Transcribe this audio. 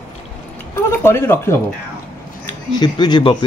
ତାକୁ ତ କରିକି ରଖିହବ। ସିପି ଯିବ।